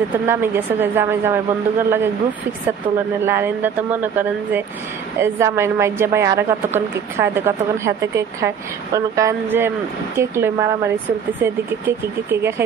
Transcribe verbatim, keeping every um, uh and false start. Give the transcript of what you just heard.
তো নামে গেছে যে জামাই জামাই বন্ধুদের লাগে গ্রুপ পিকচার তুলনে। লারিন্দা তো মনে করেন যে জামাই মাইজা ভাই আরে কতক্ষণ কেক খায়, কতক্ষণ হাতে কেক খায়, মনে করেন যে কেক লই মারামারি চলতেছে। এদিকে কেক কেক খাই।